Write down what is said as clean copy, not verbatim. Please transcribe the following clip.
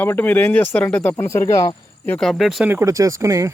కాబట్టి మీరు ఏం చేస్తారంటే తప్పనిసరిగా ఈ యొక్క అప్డేట్స్ అన్ని కూడా చేసుకుని.